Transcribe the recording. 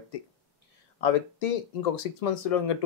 ఆ వ్యక్తి ఇంకొక 6 మంత్స్లో, ఇంకా 2.